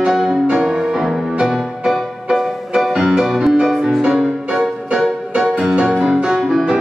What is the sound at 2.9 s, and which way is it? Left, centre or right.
Music, centre.